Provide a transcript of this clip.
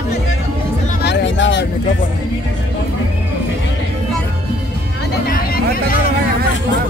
Ahí andaba el micrófono. Ahorita no lo vayan a dejar.